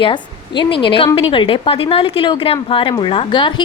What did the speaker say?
gas എന്നിങ്ങനെ കമ്പനികളുടെ 14 kilogram ഭാരമുള്ള ഗാർഹിക